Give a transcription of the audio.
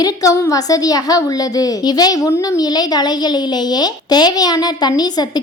இருக்கவும் வசதியாக உள்ளது. இவை உண்ணும் இலை தழைகளிலேயே தேவையான தண்ணீர் சத்து.